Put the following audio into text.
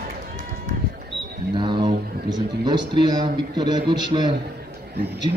Now representing Austria, Victoria Gurschler with